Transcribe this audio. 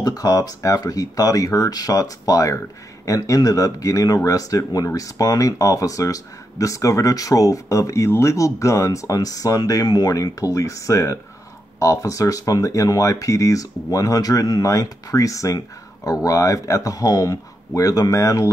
The cops after he thought he heard shots fired and ended up getting arrested when responding officers discovered a trove of illegal guns on Sunday morning, police said. Officers from the NYPD's 109th Precinct arrived at the home where the man